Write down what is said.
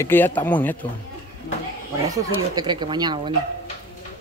Es que ya estamos en esto. No, por eso sí, yo te creo que mañana voy a venir.